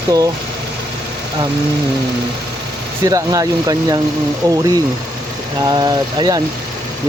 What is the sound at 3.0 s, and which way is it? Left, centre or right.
Speech, centre.